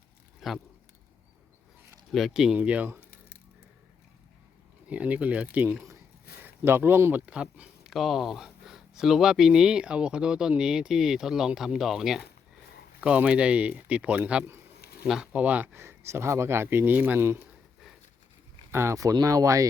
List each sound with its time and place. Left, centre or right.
0.3 s a sound: centre
2.1 s speech: centre
2.6 s speech: centre
4.9 s speech: centre
6.6 s speech: right
7.9 s speech: centre
13.0 s speech: centre
15.7 s speech: right
17.2 s speech: right
18.7 s speech: right
19.2 s speech: right